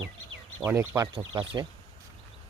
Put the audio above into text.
অনেক পার্থক্য আছে।